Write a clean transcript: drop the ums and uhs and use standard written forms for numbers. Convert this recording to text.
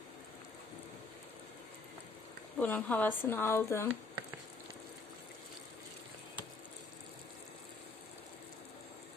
Bunun havasını aldım.